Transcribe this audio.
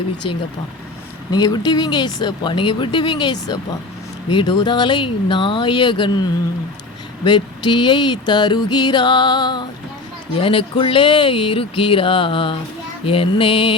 செய்யுங்கப்பா. நீங்கள் விட்டுவீங்க ஏசப்பா, நீங்கள் விட்டுவீங்க ஏசப்பா. விடுதலை நாயகன் வெற்றியை தருகிறார், எனக்குள்ளே இருக்கிறார், என்னே.